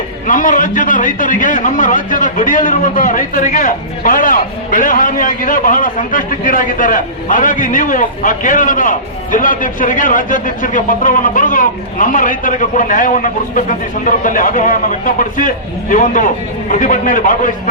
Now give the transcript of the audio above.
ನಮ್ಮ ರಾಜ್ಯದ ರೈತರಿಗೆ, ನಮ್ಮ ರಾಜ್ಯದ ಗಡಿಯಲ್ಲಿರುವಂತಹ ರೈತರಿಗೆ ಬಹಳ ಬೆಳೆ ಹಾನಿಯಾಗಿದೆ, ಬಹಳ ಸಂಕಷ್ಟಕ್ಕೀಡಾಗಿದ್ದಾರೆ. ಹಾಗಾಗಿ ನೀವು ಆ ಕೇರಳದ ಜಿಲ್ಲಾಧ್ಯಕ್ಷರಿಗೆ, ರಾಜ್ಯಾಧ್ಯಕ್ಷರಿಗೆ ಪತ್ರವನ್ನು ಬರೆದು ನಮ್ಮ ರೈತರಿಗೆ ಕೂಡ ನ್ಯಾಯವನ್ನು ಕೊಡಿಸಬೇಕಂತ ಈ ಸಂದರ್ಭದಲ್ಲಿ ಆಗ್ರಹವನ್ನು ವ್ಯಕ್ತಪಡಿಸಿ ಈ ಒಂದು ಪ್ರತಿಭಟನೆಯಲ್ಲಿ ಭಾಗವಹಿಸಿದ.